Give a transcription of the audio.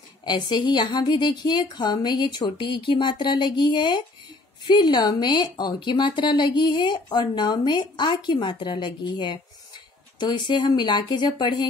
ऐसे ही यहाँ भी देखिए, ख में ये छोटी ई की मात्रा लगी है, फिर ल में औ की मात्रा लगी है और न में आ की मात्रा लगी है। तो इसे हम मिला के जब पढ़ेंगे।